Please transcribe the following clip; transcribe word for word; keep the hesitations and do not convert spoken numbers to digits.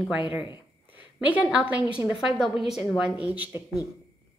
Inquirer. Make an outline using the five W's and one H technique.